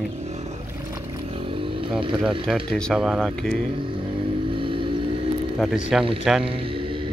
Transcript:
Kita berada di sawah lagi. Tadi siang hujan.